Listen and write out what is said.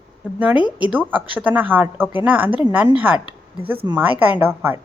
ಇದು ನೋಡಿ, ಇದು ಅಕ್ಷತನ ಹಾರ್ಟ್, ಓಕೆನಾ? ಅಂದರೆ ನನ್ನ heart. This is my kind of heart.